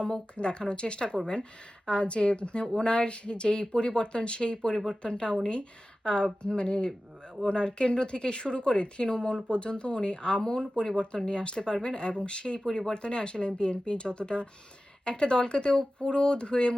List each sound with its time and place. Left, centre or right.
0.3 s speech: left
12.6 s speech: centre
12.9 s speech: left